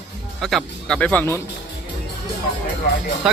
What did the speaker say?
ก็กลับไปฝั่งนู้น